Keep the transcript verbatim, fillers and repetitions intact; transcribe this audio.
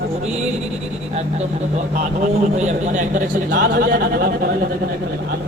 শরীর একদম আগুন হয়ে যাবে, মানে একবারে সেই লাল হয়ে যায় না, লোহা পোড়ালে দেখেন একটা লাল।